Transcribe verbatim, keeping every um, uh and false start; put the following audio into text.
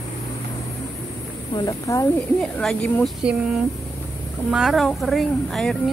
Udah kali ini lagi musim kemarau, kering airnya.